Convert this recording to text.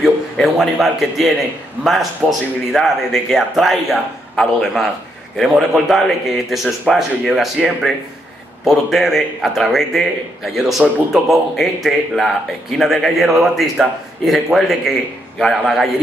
Es un animal que tiene más posibilidades de que atraiga a los demás. Queremos recordarle que este su espacio llega siempre por ustedes a través de gallerosoy.com, la esquina del gallero de Batista. Y recuerde que la gallería